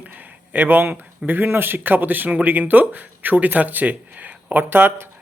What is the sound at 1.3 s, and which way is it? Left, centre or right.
A man's voice, right.